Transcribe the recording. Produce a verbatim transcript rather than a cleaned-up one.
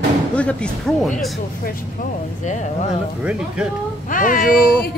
Well, they got these prawns. Beautiful fresh prawns, yeah. Wow. Oh, they look really good. Hi. Bonjour.